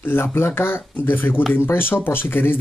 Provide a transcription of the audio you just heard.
La placa de circuito impreso, por si queréis.